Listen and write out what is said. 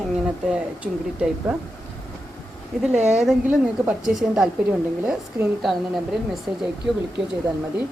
ഇങ്ങനത്തെ ചുങ്കിടി ടൈപ്പ്. ഇതിലേതെങ്കിലും നിങ്ങൾക്ക് പർച്ചേസ് ചെയ്യാൻ താല്പര്യമുണ്ടെങ്കിൽ സ്ക്രീനിൽ കാണുന്ന നമ്പറിൽ മെസ്സേജ് അയക്കുകയോ വിളിക്കുകയോ ചെയ്താൽ മതി.